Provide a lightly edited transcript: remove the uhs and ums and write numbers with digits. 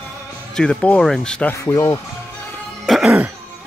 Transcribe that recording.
Do the boring stuff we all